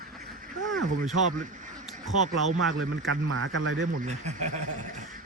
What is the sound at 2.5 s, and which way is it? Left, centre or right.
A man's voice, right.